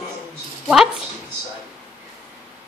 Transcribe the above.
What?